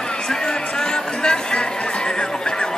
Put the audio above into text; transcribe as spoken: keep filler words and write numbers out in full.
Summertime.